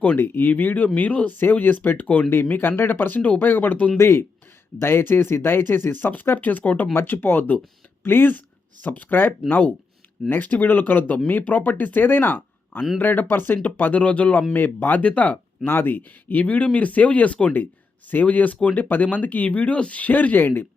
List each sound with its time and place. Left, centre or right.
0.2 s speech: left
2.3 s speech: left
3.9 s speech: left
6.9 s speech: left
15.0 s speech: left
15.6 s speech: left